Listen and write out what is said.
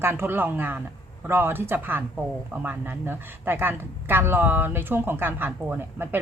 การทดลองงานอะรอที่จะผ่านโปรประมาณนั้นเนอะแต่การรอในช่วงของการผ่านโปรเนี่ยมันเป็น